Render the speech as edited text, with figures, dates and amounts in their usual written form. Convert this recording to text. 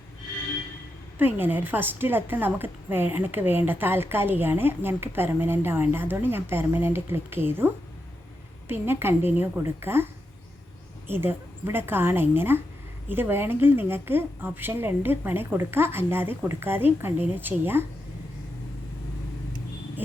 അപ്പോൾ ഇങ്ങനെ ഒരു ഫസ്റ്റിലത്തെ നമുക്ക് എനിക്ക് വേണ്ട താൽക്കാലികമാണ്, ഞങ്ങൾക്ക് പെർമനന്റാണ് വേണ്ട. അതുകൊണ്ട് ഞാൻ പെർമനൻറ്റ് ക്ലിക്ക് ചെയ്തു. പിന്നെ കണ്ടിന്യൂ കൊടുക്കുക. ഇത് ഇവിടെ കാണാം ഇങ്ങനെ. ഇത് വേണമെങ്കിൽ നിങ്ങൾക്ക് ഓപ്ഷനിലുണ്ട്, വേണമെങ്കിൽ കൊടുക്കുക, അല്ലാതെ കൊടുക്കാതെയും കണ്ടിന്യൂ ചെയ്യാം.